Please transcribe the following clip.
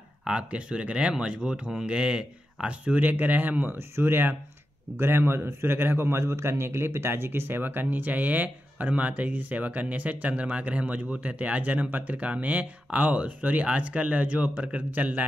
आपके सूर्य ग्रह मजबूत होंगे। और सूर्य ग्रह को मजबूत करने के लिए पिताजी की सेवा करनी चाहिए और माता जी की सेवा करने से चंद्रमा ग्रह मजबूत होते हैं। आज जन्म पत्रिका में आओ सॉरी आजकल जो प्रकृति चल रहा।